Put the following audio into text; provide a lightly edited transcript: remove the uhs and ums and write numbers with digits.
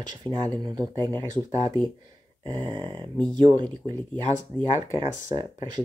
Finale non ottenga risultati migliori di quelli di Alcaraz.